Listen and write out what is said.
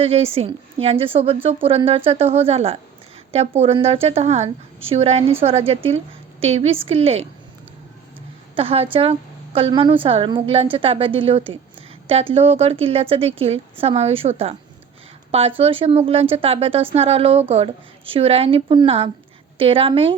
जयसिंग यांच्यासोबत जो पुरंदरचा तह झाला, त्या पुरंदरच्या तहात शिवरायांनी स्वराज्यातील 23 किल्ले तहाच्या कलमानुसार मुघलांच्या ताब्यात दिले होते. त्यात लोहगड किल्ल्याचा देखील समावेश होता. 5 वर्ष मुघलांच्या ताब्यात असणारा लोहगड शिवरायांनी पुन्हा 13 मे.